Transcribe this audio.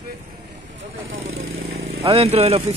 Adentro de la oficina.